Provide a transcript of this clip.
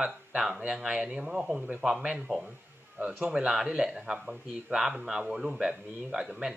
ต่างยังไงอันนี้มันก็คงจะเป็นความแม่นของ ช่วงเวลาด้วยแหละนะครับ บางทีกราฟมันมา volume แบบนี้ก็อาจจะแม่น